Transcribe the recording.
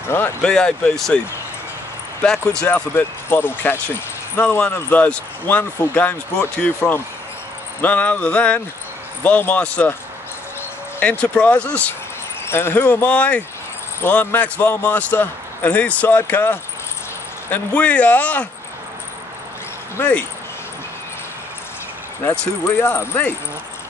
Right, BABC, backwards alphabet bottle catching. Another one of those wonderful games brought to you from none other than Volmeister Enterprises. And who am I? Well, I'm Max Volmeister, and he's Sidecar, and we are me. That's who we are, me.